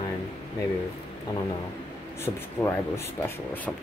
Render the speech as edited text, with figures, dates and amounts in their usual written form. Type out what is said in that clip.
Maybe, I don't know, subscriber special or something.